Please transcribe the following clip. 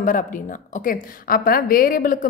Number அப்படின்னா. Okay, அப்போ வேரியபிளுக்கு.